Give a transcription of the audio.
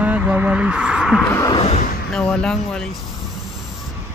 Magwawalis. Na walang walis.